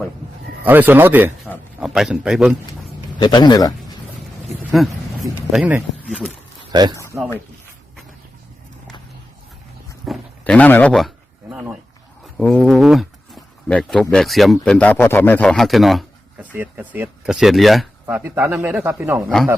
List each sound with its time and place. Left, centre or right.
0.6 s a man's voice: centre
3.2 s speech: centre
4.4 s a sound: centre
5.5 s speech: centre
10.1 s speech: centre
11.4 s a sound: centre
12.2 s speech: centre